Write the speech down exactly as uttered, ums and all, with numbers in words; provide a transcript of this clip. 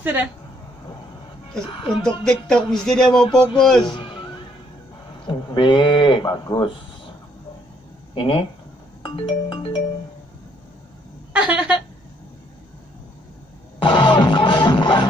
Sudah. Untuk TikTok mesti dia mau fokus. B. Bagus. Ini?